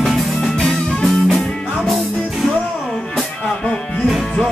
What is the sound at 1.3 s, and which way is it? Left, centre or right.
Music, centre.